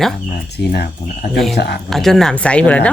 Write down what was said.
เนาะ น้ำสีน้ำพุ่นน่ะเอาจนสะอาด เอาจนน้ำใสพุ่นละเนาะ